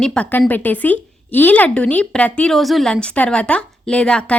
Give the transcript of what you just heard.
పక్కన పెట్టేసి ఈ లడ్డూని ప్రతిరోజు లంచ్ తర్వాత లేదా.